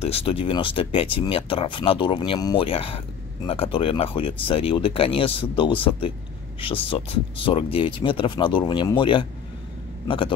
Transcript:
195 метров над уровнем моря, на которой находится Рио-де-Каньяс, до высоты 649 метров над уровнем моря, на которой